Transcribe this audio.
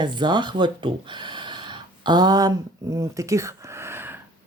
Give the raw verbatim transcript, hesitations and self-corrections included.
Захвату, а таких.